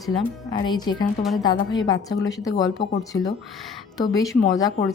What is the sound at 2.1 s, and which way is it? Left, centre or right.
A woman's voice, left.